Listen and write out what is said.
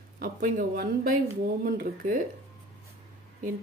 அப்போ இங்கே 1 பை ஓம்னு இருக்குது.